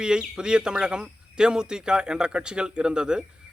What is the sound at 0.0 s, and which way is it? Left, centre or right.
A man's voice, centre.